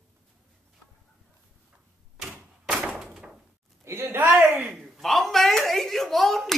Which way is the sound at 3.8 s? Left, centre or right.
Right.